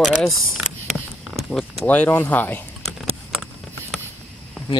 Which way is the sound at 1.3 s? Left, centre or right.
Centre.